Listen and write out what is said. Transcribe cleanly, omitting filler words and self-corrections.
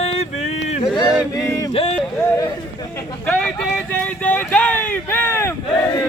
Bhim! జై భీమ్! జై జై జై జై జై భీమ్!